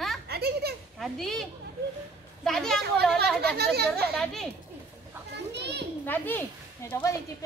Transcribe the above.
Tadi kita. Tadi. Tadi anggo lolah dah jeruk tadi. Tadi. Nih, coba icipin.